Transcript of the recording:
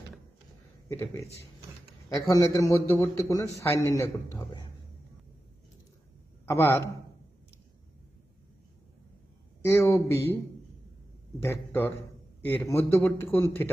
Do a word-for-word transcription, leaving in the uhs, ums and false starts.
এটা পেয়েছি। এখন এদের মধ্যবর্তী কোণের সাইন নির্ণয় করতে হবে। আবার এ ও বি ভেক্টর এর মধ্যবর্তী কোণ থিটা।